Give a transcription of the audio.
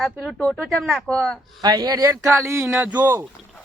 આ પેલું ટોટો ચમ નાખો? આ હેડ હેડ ખાલી ન જો.